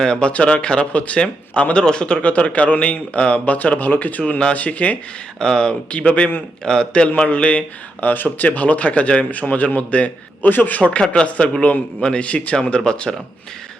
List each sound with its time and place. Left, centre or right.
0.0 s speech: left
2.3 s speech: left
3.1 s speech: left
4.2 s speech: left
5.4 s speech: centre
5.9 s speech: left
6.7 s a man's voice: centre
7.3 s speech: left
8.0 s speech: left
12.2 s speech: left
12.7 s speech: left